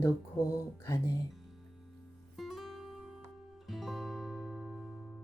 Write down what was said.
놓고 가네.